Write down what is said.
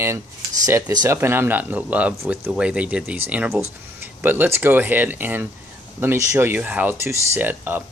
And set this up, and I'm not in love with the way they did these intervals, but let's go ahead and let me show you how to set up.